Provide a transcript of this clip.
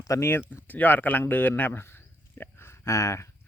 ตอนนี้ยอดกำลังเดินนะครับ